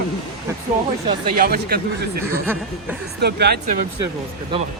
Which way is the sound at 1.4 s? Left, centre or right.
Right.